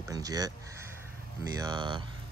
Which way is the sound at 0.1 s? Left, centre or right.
Centre.